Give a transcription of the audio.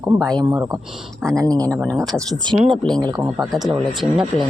பயமும் இருக்கும். அதனால் நீங்கள் என்ன பண்ணுங்கள், ஃபஸ்ட்டு சின்ன பிள்ளைங்களுக்கு, உங்கள் பக்கத்தில் உள்ள சின்ன பிள்ளைங்க.